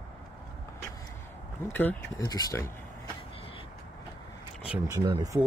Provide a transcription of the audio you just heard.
Okay, interesting. 1794.